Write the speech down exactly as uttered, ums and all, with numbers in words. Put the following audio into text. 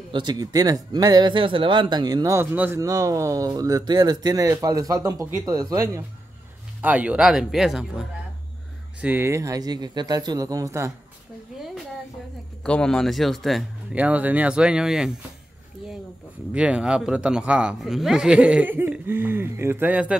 Los chiquitines, media vez ellos se levantan y no, no, no, les, les tiene, les falta un poquito de sueño. A llorar empiezan, pues. Sí, ahí sí que, ¿qué tal, chulo? ¿Cómo está? Pues bien, gracias. Aquí ¿Cómo amaneció usted? ¿Ya no tenía sueño? Bien. Bien, un poco. Bien, ah, pero está enojada. Sí. ¿Y usted ya está?